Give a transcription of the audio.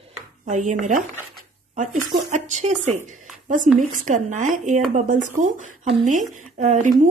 और ये मेरा, और इसको अच्छे से बस मिक्स करना है। एयर बबल्स को हमने रिमूव।